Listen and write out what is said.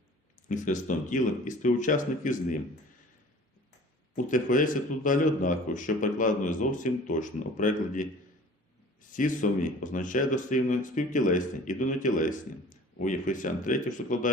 Із Христом тілом і співучасники з ним. У ТФС тут далі однаково, що перекладено зовсім точно. У перекладі Сісомі означає дослівно співтілесні і єдинотілесні. У Єфесян 3, що складає.